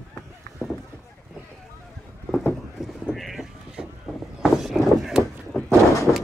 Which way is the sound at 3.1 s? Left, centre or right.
Centre.